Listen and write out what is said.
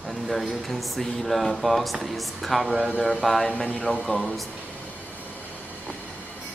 And you can see the box is covered by many logos.